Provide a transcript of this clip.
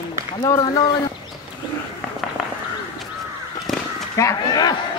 നല്ല ഓവർ, നല്ല ഓവർ.